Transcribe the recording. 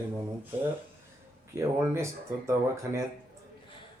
म्हणून तर केवळ नुसतं दवाखान्यात.